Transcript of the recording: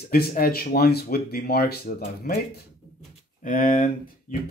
This edge lines with the marks that I've made, and you